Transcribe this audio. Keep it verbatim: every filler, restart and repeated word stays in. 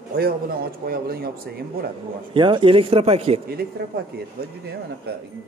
Oyoq bilan ochib, oyoq bilan yopsa ham bo'ladi bu mashina. Ya электропакет. Электропакет va juda ham anaqa.